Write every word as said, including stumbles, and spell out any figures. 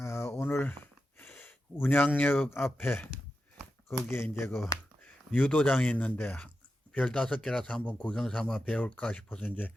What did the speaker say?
아, 오늘 운양역 앞에 거기에 이제 그 유도장이 있는데 별 다섯 개라서 한번 구경 삼아 배울까 싶어서 이제.